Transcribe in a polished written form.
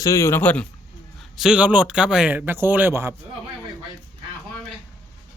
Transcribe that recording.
ซื้ออยู่นะเพิ่น ซื้อกับรถกับไอ้แมคโครเลยบ่ครับ เออไม่ไม่ไปหาห้อยไหม